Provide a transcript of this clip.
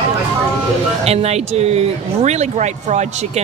And they do really great fried chicken.